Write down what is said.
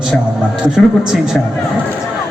ইনশাআল্লাহ। তো শুরু করছি ইনশাআল্লাহ।